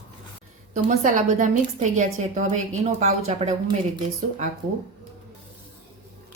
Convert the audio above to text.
તો મસાલા બધા મિક્સ થઈ ગયા છે, તો હવે એક ઈનો પાઉચ આપણે ઉમેરી દઈશું આખું.